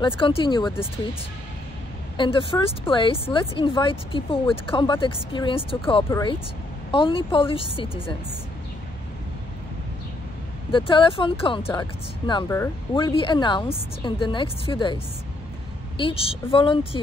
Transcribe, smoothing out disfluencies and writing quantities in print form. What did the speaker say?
Let's continue with this tweet. In the first place, let's invite people with combat experience to cooperate, only Polish citizens. The telephone contact number will be announced in the next few days. Each volunteer.